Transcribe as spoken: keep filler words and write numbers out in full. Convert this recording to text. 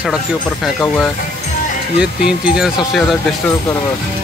सड़क के ऊपर फेंका हुआ है। ये तीन चीज़ें सबसे ज़्यादा डिस्टर्ब कर रहा है।